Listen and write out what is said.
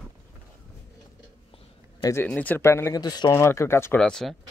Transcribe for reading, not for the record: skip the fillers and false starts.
এই যে নিচের প্যানেলে কিন্তু স্টোন ওয়ার্কের কাজ করা আছে।